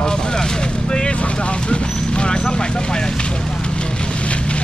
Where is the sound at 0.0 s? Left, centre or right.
Left.